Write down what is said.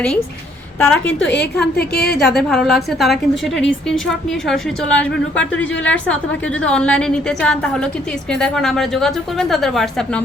Earrings. তারা কিন্তু এখান থেকে যাদের ভালো লাগছে তারা কিন্তু সেটা স্ক্রিনশট নিয়ে সরাসরি চলে আসবেন রূপারতরী জুয়েলার্সে, অথবা কেউ যদি অনলাইনে নিতে চান তাহলে কিন্তু স্ক্রিনে দেখানো নাম্বারে যোগাযোগ করবেন, তাদের হোয়াটসঅ্যাপ।